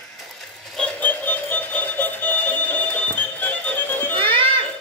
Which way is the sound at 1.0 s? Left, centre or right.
Left.